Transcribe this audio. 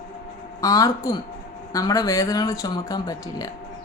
ആർക്കും നമ്മുടെ വേദനകൾ ചുമക്കാൻ പറ്റില്ല.